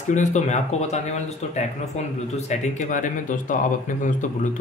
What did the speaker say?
दोस्तों मैं आपको बताने वाला हूं दोस्तों टेक्नोफोन ब्लूटूथ सेटिंग के बारे में। दोस्तों आप अपने फोन दोस्तों ब्लूटूथ